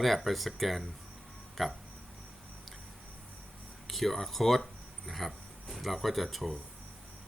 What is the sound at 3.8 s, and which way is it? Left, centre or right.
Speech, centre.